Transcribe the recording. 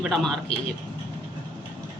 ഇവിടെ മാർക്ക് ചെയ്യും.